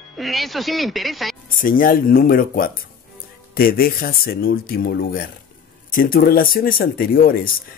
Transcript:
Eso sí me interesa. Señal número 4. Te dejas en último lugar. Si en tus relaciones anteriores